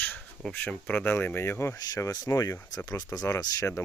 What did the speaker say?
В общем, продали ми його ще весною. Це просто зараз ще до.